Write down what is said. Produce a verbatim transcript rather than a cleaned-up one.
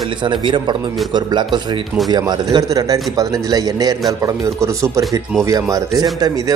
Release ஆன வீரம் படமும் இவருக்கு ஒரு பிளாக் பஸ்டர் ஹிட் மூவியா மாறுது. அடுத்து ரெண்டாயிரத்தி பதினஞ்சுல என்ன இருந்தால் படம் இவருக்கு ஒரு சூப்பர் ஹிட் மூவியா மாறுது. சேம் டைம் இதே.